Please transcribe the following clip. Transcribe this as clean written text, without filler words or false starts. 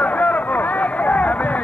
Beautiful.